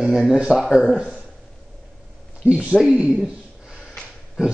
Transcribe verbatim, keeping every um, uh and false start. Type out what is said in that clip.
In this earth. He sees.